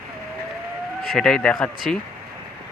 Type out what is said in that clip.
সেটাই দেখাচ্ছি।